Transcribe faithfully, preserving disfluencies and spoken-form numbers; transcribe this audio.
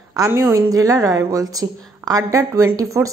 আমি ঐন্দ্রিলা রায় বলছি। আড্ডা টোয়েন্টি ফোর।